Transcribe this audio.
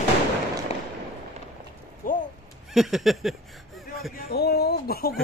ओ।